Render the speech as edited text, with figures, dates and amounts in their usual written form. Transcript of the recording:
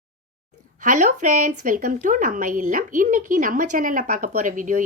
Hello friends, welcome to நம்ம இல்லம். இன்னைக்கு நம்ம சேனலில் பார்க்க போகிற வீடியோ.